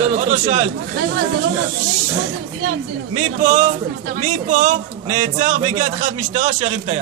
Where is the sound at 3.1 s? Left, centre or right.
Right.